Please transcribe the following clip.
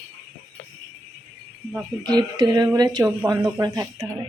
বাপু gift দেবে বলে চোখ বন্ধ করে থাকতে হবে।